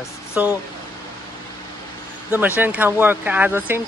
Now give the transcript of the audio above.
So the machine can work at the same